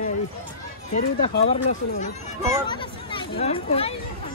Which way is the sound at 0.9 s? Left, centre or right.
Left.